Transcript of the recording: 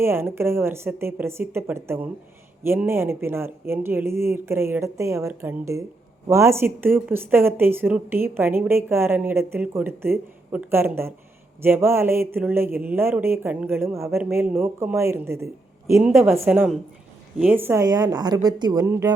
அனுக்கிரக வருஷத்தைப் பிரசித்தப்படுத்தவும் என்னை அனுப்பினார் என்று எழுதியிருக்கிற இடத்தை அவர் கண்டு, வாசித்து புஸ்தகத்தைச் சுருட்டி பணிவிடைக்காரனிடத்தில் கொடுத்து உட்கார்ந்தார். ஜெப ஆலயத்திலுள்ள எல்லாருடைய கண்களும் அவர்மேல் நோக்கமாயிருந்தது. இந்த வசனம் ஏசாயா 61ஆம்.